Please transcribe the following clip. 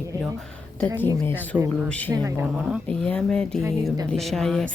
ပြီးတော့တက်ကြည့်မယ်ဆိုလို့ရှိရင်ပေါ့နော်အရမ်းပဲဒီမလေးရှားရဲ့။